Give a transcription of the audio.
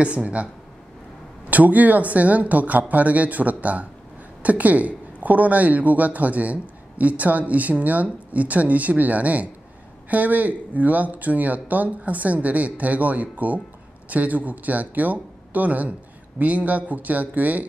겠습니다. 조기 유학생은 더 가파르게 줄었다. 특히 코로나19가 터진 2020년, 2021년에 해외 유학 중이었던 학생들이 대거 입국, 제주국제학교 또는 미인가 국제학교에